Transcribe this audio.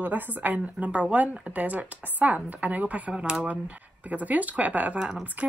This is in number 1, Desert Sand. And I go pick up another one because I've used quite a bit of it and I'm scared.